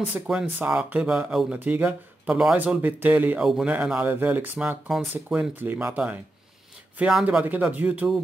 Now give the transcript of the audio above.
Consequence عاقبة أو نتيجة. طب لو عايز أقول بالتالي أو بناء على ذلك اسمها consequently معناتها إيه؟ في عندي بعد كده due to.